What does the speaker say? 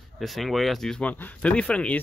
The same way as this one. The difference is